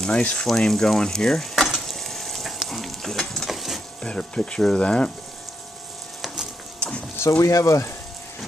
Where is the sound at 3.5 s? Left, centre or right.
Centre.